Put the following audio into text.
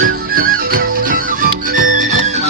(no speech)